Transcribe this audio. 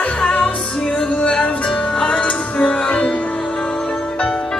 House you've left unthrown.